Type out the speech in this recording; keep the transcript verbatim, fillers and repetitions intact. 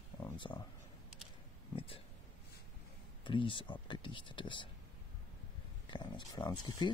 Unser mit Vlies abgedichtetes kleines Pflanzgefäß.